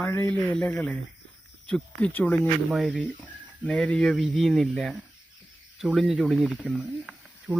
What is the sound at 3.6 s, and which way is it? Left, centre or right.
Speech, centre.